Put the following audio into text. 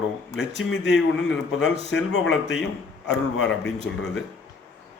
லட்சுமி தேவியுடன் இருப்பதால் செல்வ வளத்தையும் அருள்வார் அப்படின்னு சொல்கிறது.